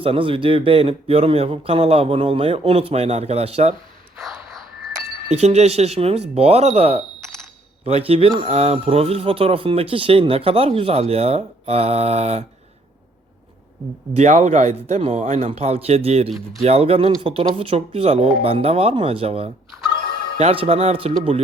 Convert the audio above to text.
Videoyu beğenip yorum yapıp kanala abone olmayı unutmayın arkadaşlar. İkinci eşleşmemiz bu arada rakibin profil fotoğrafındaki şey ne kadar güzel ya. Dialga'ydı değil mi o? Aynen, Palkia diğeriydi. Dialga'nın fotoğrafı çok güzel. O bende var mı acaba? Gerçi ben her türlü Blue